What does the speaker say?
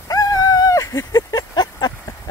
Ah!